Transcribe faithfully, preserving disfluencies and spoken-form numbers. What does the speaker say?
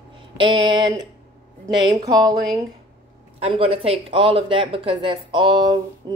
And name calling. I'm gonna take all of that because that's all.